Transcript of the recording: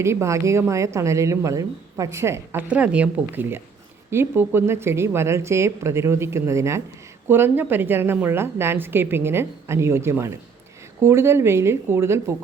ചെടി ഭാഗികമായ തണലിലും വളരും, പക്ഷേ അത്ര അധികം പൂക്കില്ല. ഈ പൂക്കുന്ന ചെടി വരൾച്ചയെ പ്രതിരോധിക്കുന്നതിനാൽ കുറഞ്ഞ പരിചരണമുള്ള ലാൻഡ്സ്കേപ്പിങ്ങിന് അനുയോജ്യമാണ്. കൂടുതൽ വെയിലിൽ കൂടുതൽ പൂക്കും.